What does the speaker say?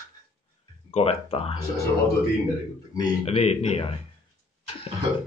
Kovettaa. Se on vaan tuo Tinderi. Niin. Niin oli.